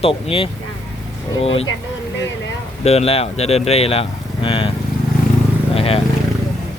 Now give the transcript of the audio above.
ตกงี้ โอ้ย จะเดินเล่แล้ว เดินแล้วจะเดินเร่แล้ว นะฮะ